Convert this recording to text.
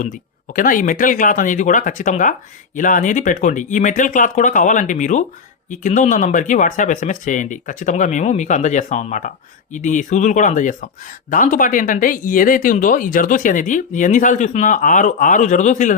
ఉంది. ఓకేనా? ఈ మెటీరియల్ క్లాత్ అనేది కూడా ఖచ్చితంగా ఇలా అనేది పెట్టుకోండి. ఈ మెటీరియల్ క్లాత్ కూడా కావాలంటే మీరు ఈ కింద ఉన్న నంబర్కి వాట్సాప్ SMS చేయండి. ఖచ్చితంగా మేము మీకు అందజేస్తాం అనమాట. ఇది సూదులు కూడా అందజేస్తాం. దాంతోపాటు ఏంటంటే ఈ ఏదైతే ఉందో ఈ జర్దోసి అనేది ఎన్నిసార్లు చూస్తున్నా 6 జర్దోసీలు.